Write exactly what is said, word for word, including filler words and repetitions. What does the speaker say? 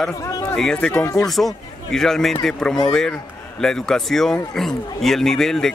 En este concurso y realmente promover la educación y el nivel de